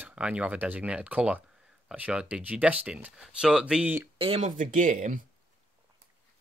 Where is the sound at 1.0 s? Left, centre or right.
Right.